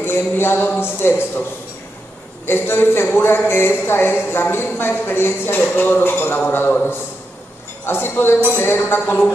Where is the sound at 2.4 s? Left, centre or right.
Left.